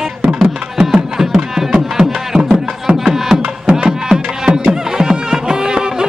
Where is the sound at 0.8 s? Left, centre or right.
Centre.